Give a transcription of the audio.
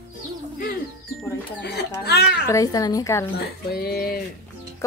Por ahí está la niña Carmen. Por ahí está la niña Carmen. Pues.